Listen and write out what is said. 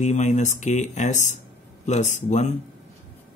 3 minus k s plus 1.